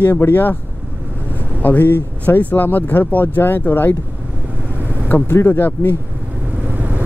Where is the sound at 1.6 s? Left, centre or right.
Left.